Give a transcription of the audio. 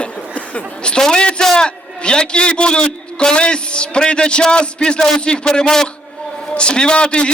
Столиця, в якій будуть колись, прийде час після усіх перемог, співати.